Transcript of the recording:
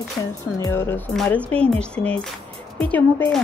Için sunuyoruz. Umarız beğenirsiniz. Videomu beğen.